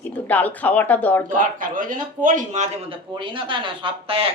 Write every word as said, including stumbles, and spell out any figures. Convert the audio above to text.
কিন্তু ডাল খাওয়াটা দরকার। দরকার, ওই জন্য করি মাঝে মধ্যে, করি না তা না, সপ্তাহে।